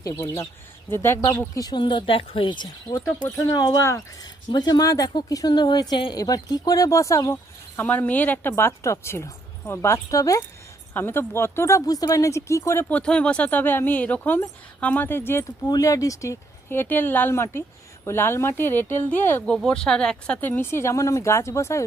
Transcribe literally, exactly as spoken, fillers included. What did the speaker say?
কে বললাম যে দেখ বাবু কি সুন্দর দেখ হয়েছে। ও তো প্রথমে অবাক, বলছে মা দেখো কি সুন্দর হয়েছে, এবার কি করে বসাবো। আমার মেয়ের একটা বাথটব ছিল, ও বাথটবে আমি তো অতটা বুঝতে পারি না যে কী করে প্রথমে বসাতে হবে। আমি এরকম আমাদের যেহেতু পুরুলিয়া ডিস্ট্রিক্ট, এঁটেল লাল মাটি, ওই লাল মাটির এঁটেল দিয়ে গোবর সার একসাথে মিশিয়ে যেমন আমি গাছ বসাই।